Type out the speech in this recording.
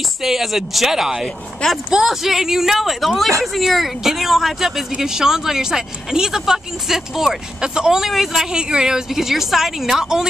Stay as a Jedi. That's bullshit, and you know it. The only reason you're getting all hyped up is because Sean's on your side, and he's a fucking Sith Lord. That's the only reason I hate you right now is because you're siding not only